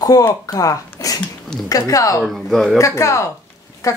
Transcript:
Кока. Какао. Прикольно, да, я Какао.